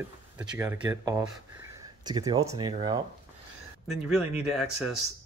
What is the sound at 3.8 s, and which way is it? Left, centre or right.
Speech, centre.